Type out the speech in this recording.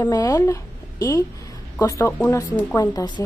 ml y costó 1.50, así.